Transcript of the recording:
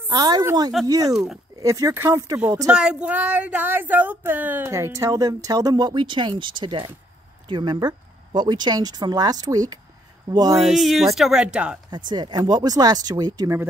I want you, if you're comfortable, to... My wide eyes open. Okay, tell them what we changed today. Do you remember? What we changed from last week was... We used a red dot. That's it. And what was last week? Do you remember